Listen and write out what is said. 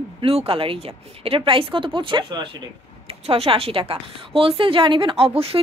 Blue colour, এই যে এটার প্রাইস কত পড়ছে? 680 টাকা। 680 টাকা। হোলসেল যা নেবেন অবশ্যই।